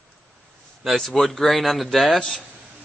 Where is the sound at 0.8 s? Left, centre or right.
Centre.